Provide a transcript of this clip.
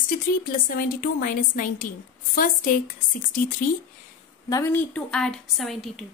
63 plus 72 minus 19. First take 63. Now we need to add 72.